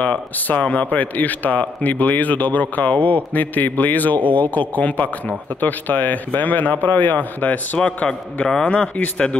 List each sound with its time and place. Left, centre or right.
0.5 s speech: left
8.6 s speech: left